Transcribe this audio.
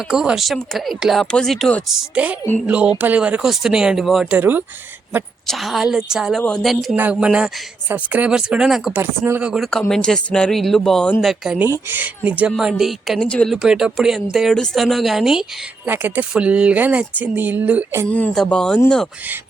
మాకు వర్షం ఇట్లా ఆపోజిట్ వస్తే లోపలి వరకు వస్తున్నాయండి వాటరు. బట్ చాలా చాలా బాగుంది. అంటే నాకు మన సబ్స్క్రైబర్స్ కూడా నాకు పర్సనల్గా కూడా కామెంట్ చేస్తున్నారు, ఇల్లు బాగుంది అక్క అని. నిజమా అండి, ఇక్కడి నుంచి వెళ్ళిపోయేటప్పుడు ఎంత ఏడుస్తానో కానీ నాకైతే ఫుల్గా నచ్చింది ఇల్లు, ఎంత బాగుందో.